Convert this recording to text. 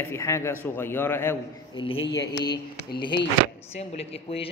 في حاجة صغيرة قوي، اللي هي إيه؟ اللي هي symbolic equation.